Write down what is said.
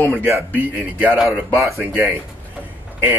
Foreman got beat and he got out of the boxing game. And